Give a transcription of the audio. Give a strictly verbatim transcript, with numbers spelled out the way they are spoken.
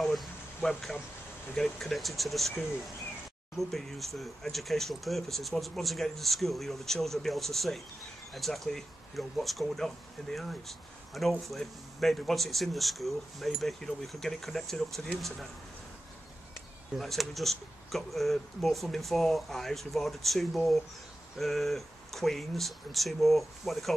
Webcam and get it connected to the school. It will be used for educational purposes. Once, once you get into school, you know, the children will be able to see exactly, you know, what's going on in the hives. And hopefully, maybe once it's in the school, maybe, you know, we could get it connected up to the internet. Yeah. Like I said, we just got uh, more funding for hives. We've ordered two more uh, queens and two more what they call